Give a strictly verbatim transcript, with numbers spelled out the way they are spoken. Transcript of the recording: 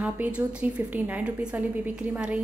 यहाँ पे जो three fifty nine rupees वाली बीबी क्रीम आ रही है।